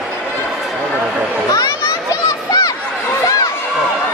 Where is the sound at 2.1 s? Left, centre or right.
Left.